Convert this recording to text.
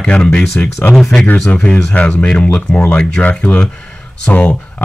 Adam Basics. Other figures of his has made him look more like Dracula. So